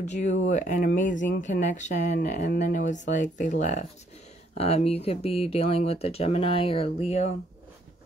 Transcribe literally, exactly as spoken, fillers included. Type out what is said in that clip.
You an amazing connection, and then it was like they left. Um, you could be dealing with a Gemini or a Leo.